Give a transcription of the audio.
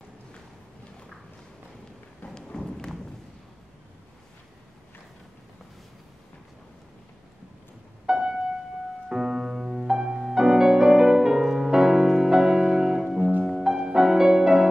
(no speech)